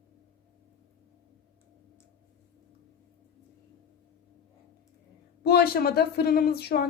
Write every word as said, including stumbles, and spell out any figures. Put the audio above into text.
Bu aşamada fırınımız şu an